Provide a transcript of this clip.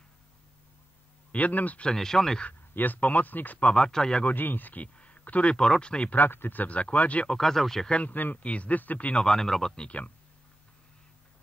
Jednym z przeniesionych jest pomocnik spawacza Jagodziński, który po rocznej praktyce w zakładzie okazał się chętnym i zdyscyplinowanym robotnikiem.